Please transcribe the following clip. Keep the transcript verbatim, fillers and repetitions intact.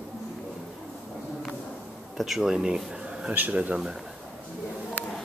That's really neat. I should have done that.